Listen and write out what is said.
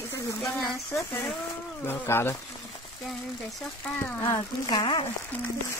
Đó, cá đây. Cũng cá.